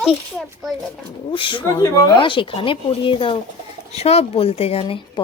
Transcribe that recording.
ও সর্বনাশ, এখানে পরিয়ে দাও, সব বলতে জানে।